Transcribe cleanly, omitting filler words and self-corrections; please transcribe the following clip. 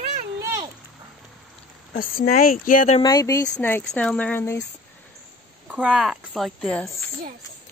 A snake. Yeah, there may be snakes down there in these cracks like this. Yes.